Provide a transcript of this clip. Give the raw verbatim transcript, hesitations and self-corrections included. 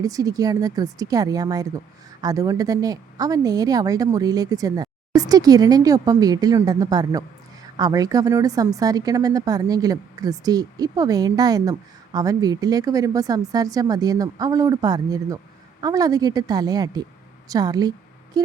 പേടിച്ചിരിക്കുകയാണെന്ന് ക്രിസ്റ്റിക്ക് അറിയാമായിരുന്നു. അതുകൊണ്ട് തന്നെ അവൻ നേരെ അവളുടെ മുറിയിലേക്ക് ചെന്ന് ക്രിസ്റ്റി കിരണിന്റെ ഒപ്പം വീട്ടിലുണ്ടെന്ന് പറഞ്ഞു. അവൾക്ക് അവനോട് സംസാരിക്കണമെന്ന് പറഞ്ഞെങ്കിലും ക്രിസ്റ്റി ഇപ്പോൾ വേണ്ട എന്നും അവൻ വീട്ടിലേക്ക് വരുമ്പോൾ സംസാരിച്ചാൽ മതിയെന്നും അവളോട് പറഞ്ഞിരുന്നു. അവൾ അത് കേട്ട് തലയാട്ടി. ചാർലി.